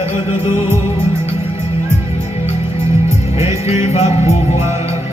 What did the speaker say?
Dodo. Et tu vas pouvoir.